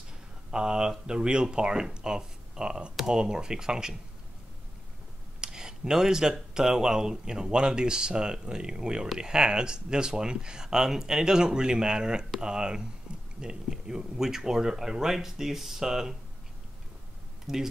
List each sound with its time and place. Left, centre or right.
0.5 s speech: centre
5.4 s speech: centre
17.5 s speech: centre